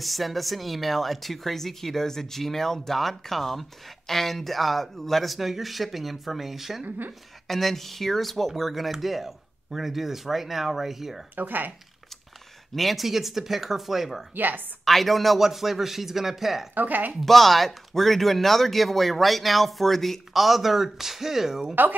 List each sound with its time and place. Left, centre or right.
0.0 s speech: centre
11.3 s speech: right
12.7 s speech: centre
14.3 s speech: right
14.9 s speech: centre
16.7 s speech: right
17.2 s speech: centre